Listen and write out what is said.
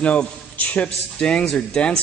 No chips, dings, or dents.